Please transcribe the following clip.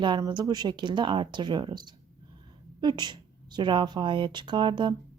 Bu şekilde artırıyoruz. 3 zürafaya çıkardım.